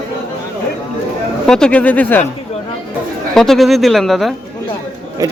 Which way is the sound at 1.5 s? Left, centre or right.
Centre.